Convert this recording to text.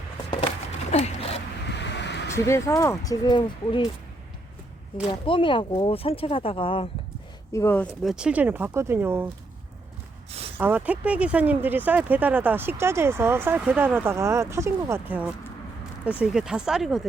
집에서 지금 우리 누구야, 뽀미하고 산책하다가 이거 며칠 전에 봤거든요. 아마 택배 기사님들이 쌀 배달하다가 식자재에서 쌀 배달하다가 터진 것 같아요. 그래서 이게 다 쌀이거든요.